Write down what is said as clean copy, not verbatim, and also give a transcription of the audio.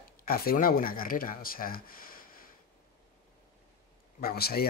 hacer una buena carrera. O sea, vamos ahí.